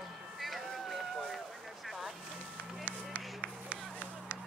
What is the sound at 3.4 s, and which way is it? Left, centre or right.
Run, right.